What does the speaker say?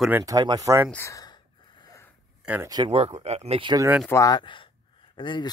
Put them in tight, my friends, and it should work. Make sure they're in flat. And then you just